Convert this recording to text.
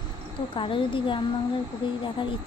তো কারো যদি গ্রাম বাংলার প্রকৃতি দেখার ইচ্ছা।